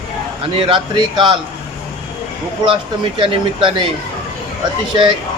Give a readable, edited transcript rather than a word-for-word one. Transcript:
आणि रात्री काल गोकुळाष्टमीच्या निमित्ताने अतिशय.